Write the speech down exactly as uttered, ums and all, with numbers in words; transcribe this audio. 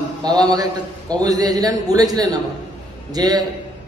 বাবা আমাকে একটা কবচ দিয়েছিলেন, বলেছিলেন আমার যে।